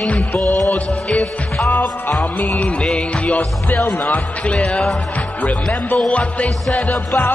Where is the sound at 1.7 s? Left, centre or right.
Left.